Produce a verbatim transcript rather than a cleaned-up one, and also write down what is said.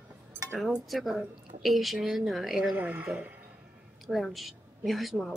然后这个 Asiana Airline 的 lounge 没有什么好。